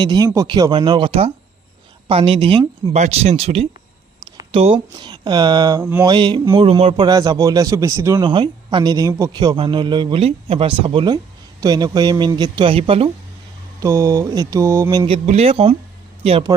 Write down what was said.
পানীদিহিং পক্ষী অভয়াৰণ্যৰ কথা, পানীদিহিং বাৰ্ড চেঞ্চুৰী। তো মই মোৰ ৰুমৰ পৰা যাব ওলাইছোঁ, বেছি দূৰ নহয়, পানীদিহিং পক্ষী অভয়াৰণ্যলৈ বুলি এবাৰ চাবলৈ। তো এনেকৈ মেইন গেটটো আহি পালোঁ। তো এইটো মেইন গেট বুলিয়ে ক'ম। ইয়াৰ পৰা।